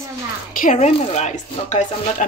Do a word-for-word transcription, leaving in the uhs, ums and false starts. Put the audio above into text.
Caramelized. No guys, I'm not.